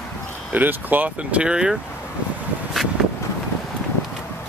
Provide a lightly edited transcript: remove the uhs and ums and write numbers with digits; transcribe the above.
It is cloth interior.